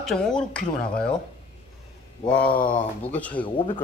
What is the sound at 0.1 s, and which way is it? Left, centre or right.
Speech, centre.